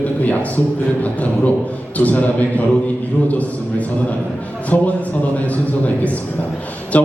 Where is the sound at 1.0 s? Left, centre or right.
Left.